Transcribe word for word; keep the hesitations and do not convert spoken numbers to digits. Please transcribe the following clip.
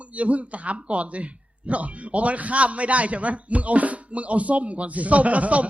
มึงอย่าเพิ่งถามก่อนสิ อ๋อมันข้ามไม่ได้ใช่ไหม มึงเอามึงเอาส้มก่อนสิ ส้มแล้วส้ม